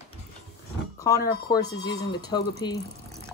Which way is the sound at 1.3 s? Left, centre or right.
Centre.